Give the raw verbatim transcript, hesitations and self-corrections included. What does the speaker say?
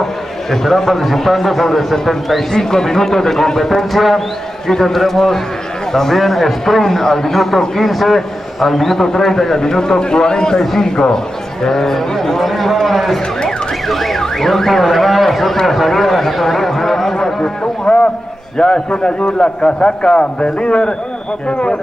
Estarán participando sobre setenta y cinco minutos de competencia y tendremos también sprint al minuto quince, al minuto treinta y al minuto cuarenta y cinco. Eh, último llamado, última salida de la categoría juvenil de Tunja. Ya tiene allí la casaca de líder.